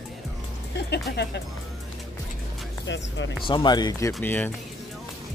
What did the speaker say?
That's funny. Somebody will get me in.